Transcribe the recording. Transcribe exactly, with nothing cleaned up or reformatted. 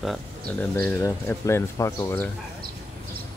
Đó, and then they the airplanes park over there.